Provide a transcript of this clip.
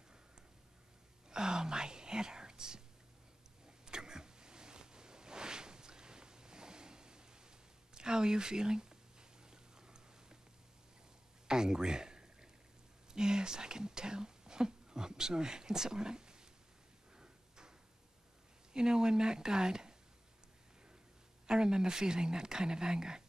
Oh, my head hurts. Come here. How are you feeling? Angry. Yes, I can tell. I'm sorry. It's all right. You know, when Mac died, I remember feeling that kind of anger.